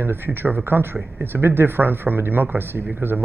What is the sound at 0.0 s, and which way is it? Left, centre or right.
Speech, right.